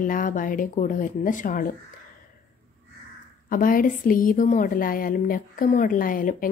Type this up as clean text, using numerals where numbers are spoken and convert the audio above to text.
എല്ലാ അബായയുടെയും കൂടെ വരുന്ന ഷാള്. അബായയുടെ sleeve മോഡലായാലും neck മോഡലായാലും.